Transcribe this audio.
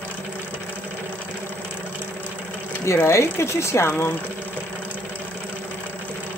Direi che ci siamo.